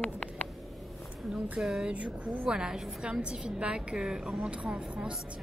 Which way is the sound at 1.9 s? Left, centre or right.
Centre.